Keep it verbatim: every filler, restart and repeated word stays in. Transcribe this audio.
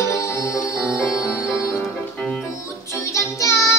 고추장자.